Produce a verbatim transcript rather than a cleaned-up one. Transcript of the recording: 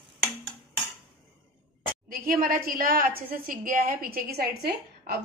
देखिए हमारा चीला अच्छे से सिक गया है पीछे की साइड से। अब।